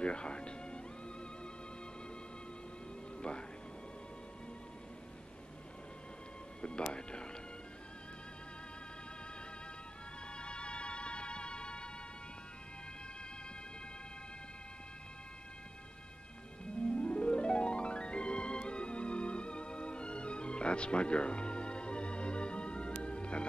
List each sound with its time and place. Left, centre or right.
0.0 s music: left
3.2 s music: left
6.6 s music: left
10.3 s music: left
16.6 s music: left